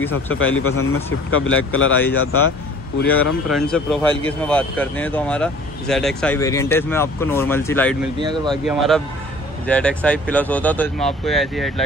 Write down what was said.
सबसे पहली पसंद में स्विफ्ट का ब्लैक कलर आ ही जाता है पूरी। अगर हम फ्रंट से प्रोफाइल की इसमें बात करते हैं तो हमारा ZXI variant है, इसमें आपको नॉर्मल सी लाइट मिलती है। अगर बाकी हमारा ZXI plus होता तो इसमें आपको ऐसी हेडलाइट।